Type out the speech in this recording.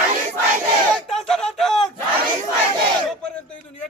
एक तासात अटक जोपर्यंत इथून एक.